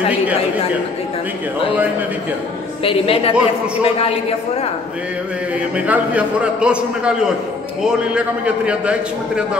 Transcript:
Δίκαια, δίκαια, δίκαια, όλα είναι δίκαια. Περιμένατε αυτή τη μεγάλη διαφορά; Μεγάλη διαφορά, τόσο μεγάλη όχι. Όλοι λέγαμε για 36 με